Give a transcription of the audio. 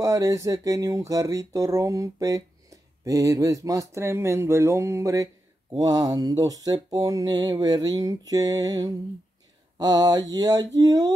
Parece que ni un jarrito rompe, pero es más tremendo el hombre cuando se pone berrinche. Ay, ay,